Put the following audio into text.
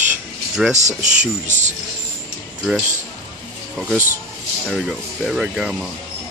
Dress shoes. Dress. Focus. There we go. Ferragamo.